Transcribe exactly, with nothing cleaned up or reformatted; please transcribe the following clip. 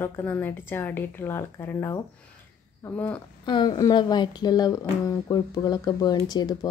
ഒക്കെ നന്നായിട്ട് ചാടിയിട്ടുള്ള ആൾക്കാരുണ്ടാവും. അപ്പോൾ നമ്മളെ വയറ്റിലുള്ള കൊഴുപ്പുകളൊക്കെ ബേൺ ചെയ്ത്.